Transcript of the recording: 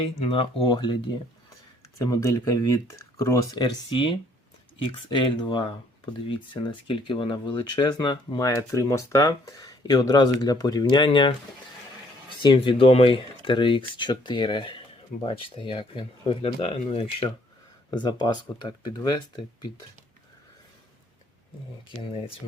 На огляді. Це моделька від Cross RC XL2. Подивіться, наскільки вона величезна, має три моста. І одразу для порівняння всім відомий TRX4. Бачите, як він виглядає. Ну, якщо запаску так підвести під кінець.